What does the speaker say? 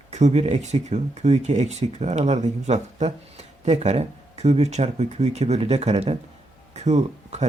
Q1 eksi Q, Q2 eksi Q, aralardaki uzaklıkta D kare. Q1 çarpı Q2 bölü D kareden Q kare.